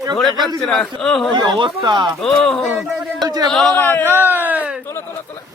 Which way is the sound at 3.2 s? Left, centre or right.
Right.